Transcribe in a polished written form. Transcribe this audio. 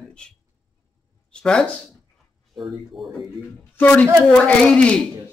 Spence? 3480. 3480.